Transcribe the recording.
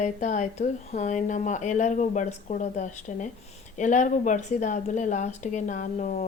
ಆಯಿತು. ಇನ್ನು ಎಲ್ಲರಿಗೂ ಬಡಿಸ್ಕೊಡೋದು ಅಷ್ಟೇ. ಎಲ್ಲರಿಗೂ ಬಡಿಸಿದಾದ್ಮೇಲೆ ಲಾಸ್ಟಿಗೆ ನಾನು.